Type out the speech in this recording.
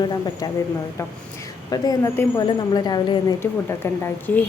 ഇടാൻ പറ്റാതിരുന്നത് കേട്ടോ. അപ്പോൾ ഇത് എന്നത്തെയും പോലെ നമ്മൾ രാവിലെ എഴുന്നേറ്റ് ഫുഡൊക്കെ ഉണ്ടാക്കി.